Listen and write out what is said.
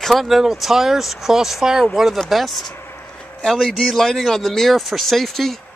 Continental tires, Crossfire, one of the best. LED lighting on the mirror for safety.